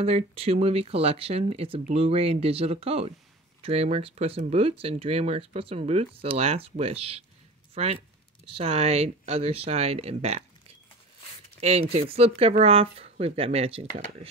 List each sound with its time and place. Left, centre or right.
0.0 s speech: right
11.6 s speech: right